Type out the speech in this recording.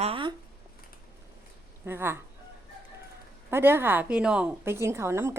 นะคะ มาเด้อค่ะ พี่น้องไปกินข้าวนำ